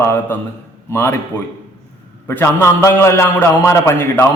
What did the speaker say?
ഭാഗത്തുനിന്ന് മാറിപ്പോയി. പക്ഷെ അന്ന് അന്തങ്ങളെല്ലാം കൂടി അവന്മാരെ പഞ്ഞു കിട്ടും.